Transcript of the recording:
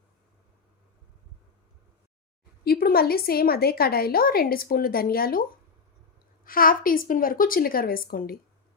ఇప్పుడు మళ్ళీ సేమ్ అదే కడాయిలో 2 స్పూన్లు ధనియాలు, half tea spoon వరకు జీలకర్ర వేసుకోండి.